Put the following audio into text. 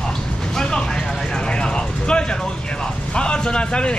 我讲来啦来啦来啦吼，做食鲈鱼的无？好，二存来三零。